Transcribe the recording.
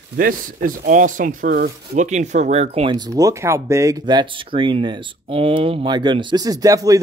This is awesome for looking for rare coins. Look how big that screen is. Oh my goodness. This is definitely